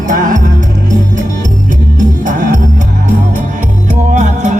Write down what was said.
Mbuo cingx